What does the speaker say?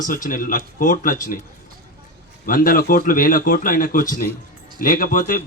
వచ్చినాయి, కోట్లు వచ్చినాయి, వందల కోట్లు వేల కోట్లు ఆయనకు వచ్చినాయి. లేకపోతే.